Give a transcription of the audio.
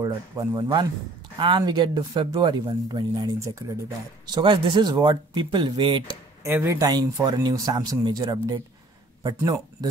4.111, and we get the February 1, 2019 security patch. So guys, this is what people wait every time for a new Samsung major update, but no,